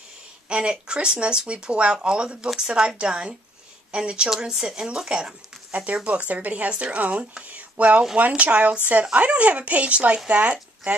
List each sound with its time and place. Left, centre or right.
0.5 s speech: centre
5.7 s speech: right